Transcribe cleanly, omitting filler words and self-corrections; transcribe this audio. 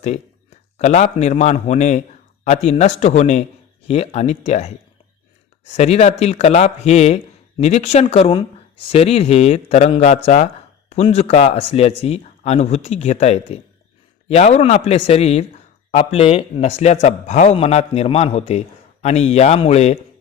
ते कलाप निर्माण होणे, अति नष्ट होणे हे अनित्य आहे. शरीरातील कलाप हे निरीक्षण करून शरीर हे तरंगाचा पुंजका असल्याची अनुभूती घेता येते. यावरून आपले शरीर आपले नसल्याचा भाव मनात निर्माण होते आणि यामुळे.